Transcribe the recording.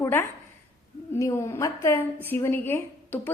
ಕೂಡ ನೀವು ಮತ್ತೆ ಶಿವನಿಗೆ ತುಪ್ಪದ.